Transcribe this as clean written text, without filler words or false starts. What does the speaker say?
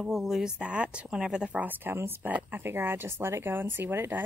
I will lose that whenever the frost comes, but I figure I just let it go and see what it does.